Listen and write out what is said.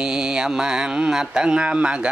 Amang tengah.